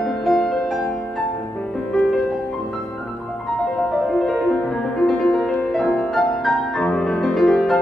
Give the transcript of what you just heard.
(no speech)